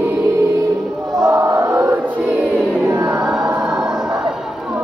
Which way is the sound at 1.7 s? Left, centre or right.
Right.